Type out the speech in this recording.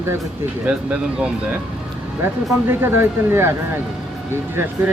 দেয় করতে। বেতন কম দেয়? বেতন কম দেখে দেয় তো লিয়ে আসে নাকি ডিউটি শেষ করে।